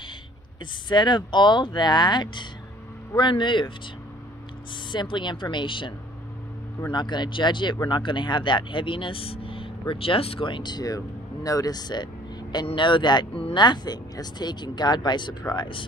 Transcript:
Instead of all that, we're unmoved. Simply information. We're not going to judge it. We're not going to have that heaviness. We're just going to notice it and know that nothing has taken God by surprise.